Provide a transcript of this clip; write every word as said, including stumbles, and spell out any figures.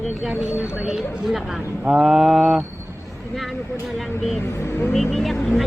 Galing na Bali- Bulacan. Ah, Inaano ko na lang din. Bumibili ako sa